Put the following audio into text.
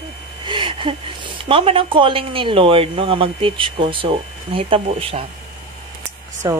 Mao man ang calling ni Lord, no, nga mag-teach ko. So nahitabo siya. So